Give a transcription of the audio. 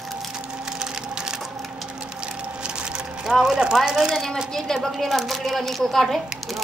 તો આ ઓલા ભાઈ લઈ જાય ને એમાં કેટલા બગડેલા ને બગડેલા ની કોઈ કાઢે.